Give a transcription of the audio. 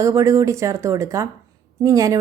മുളക് പൊടി കൂടി ചേർത്ത് കൊടുക്കാം. ഇനി ഞാൻ.